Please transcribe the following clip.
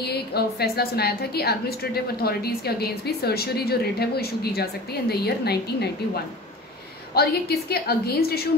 ये फैसला सुनाया था कि एडमिनिस्ट्रेटिव अथॉरिटीज़ के अगेंस्ट भी सर्शियोरी जो रिट है वो इशू की जा सकती है in the year 1991। और ये किसके अगेंस्ट इशू